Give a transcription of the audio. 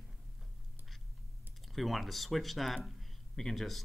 If we wanted to switch that, we can just